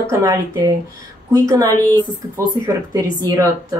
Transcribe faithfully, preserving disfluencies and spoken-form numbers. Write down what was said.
Каналите, кои канали с какво се характеризират.